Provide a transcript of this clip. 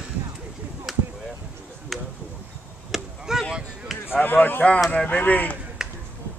How about time, baby?